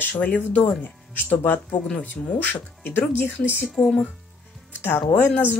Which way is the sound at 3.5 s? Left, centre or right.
Right.